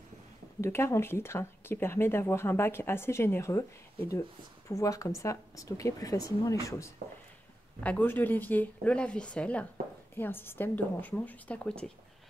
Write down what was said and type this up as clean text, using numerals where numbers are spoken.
de 40 litres qui permet d'avoir un bac assez généreux et de pouvoir comme ça stocker plus facilement les choses. À gauche de l'évier, le lave-vaisselle et un système de rangement juste à côté.